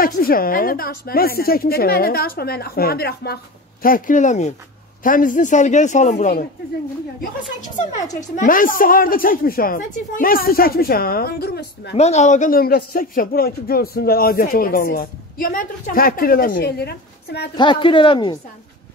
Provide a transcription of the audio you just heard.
Çəkmişəm. Mənlə danışma. Mən sizi çəkmişəm. Dedim, mənlə danışma, mən axmağın bir axmaq. Təhqir eləməyin. Təmizliyin səliqəyə salın buranı. Yox, sən kimsən mənə çəksin? Mən sizi harda çəkmişəm? Mən sizi çəkmişəm. Anqırma üstümə. Mən əlaqə nömrəsi çəkmişəm. Buranı ki görsünlər aidiyyəti orqanlar. Yox, mən durub cəmaətlə burada şey Təhqir eləməyin. eləyirəm. Sən mənə durub Təhqir eləməyin. çəkirsən.